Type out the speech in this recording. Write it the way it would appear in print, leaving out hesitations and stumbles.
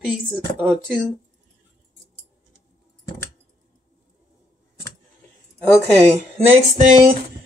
Pieces or two. Okay, next thing.